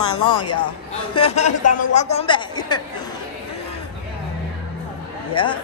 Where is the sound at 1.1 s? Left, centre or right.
Centre.